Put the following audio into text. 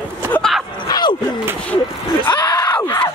Au! Au!